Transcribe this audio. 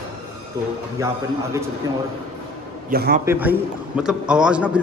तो अब यहाँ पर आगे चलते हैं। और यहाँ पे भाई मतलब आवाज़ ना।